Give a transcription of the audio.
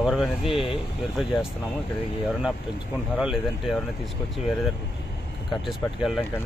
ఎవరు అనేది వెరిఫై చేస్తున్నాము. ఇక్కడ ఎవరైనా పెంచుకుంటున్నారా లేదంటే ఎవరైనా తీసుకొచ్చి వేరే దగ్గర కట్టేసి పట్టుకెళ్ళడానికి.